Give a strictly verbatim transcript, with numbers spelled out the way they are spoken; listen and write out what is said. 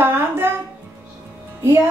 E